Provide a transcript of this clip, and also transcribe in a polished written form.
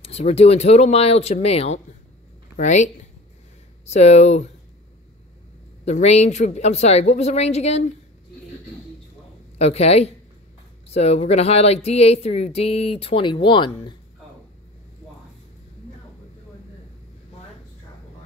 So we're doing total mileage amount, right? So the range would be, I'm sorry, what was the range again? D8 to D12. Okay. So we're going to highlight D8 through D21. Oh, why? No, we're doing the miles traveled.